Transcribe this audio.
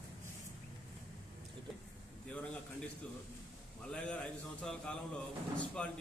తీవ్రంగా ఖండిస్తూ మల్లయ్య గారు 5 సంవత్సరాల కాలంలో మున్సిపాలిటీ.